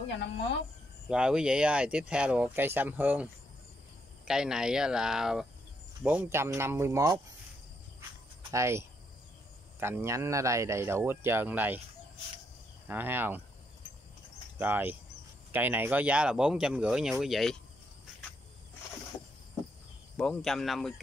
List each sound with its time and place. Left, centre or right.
1.0 s speech: centre
4.3 s speech: centre
8.5 s speech: centre
12.8 s speech: centre
14.6 s speech: centre
20.2 s speech: centre